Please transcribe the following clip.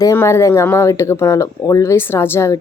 அதே மாதிரி தான் எங்கள் அம்மா வீட்டுக்கு போனாலும் ஆல்வேஸ் ராஜா.